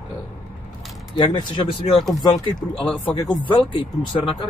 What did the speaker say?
Jak nechceš, aby si měl jako velký ale fakt jako velký průser na kartě.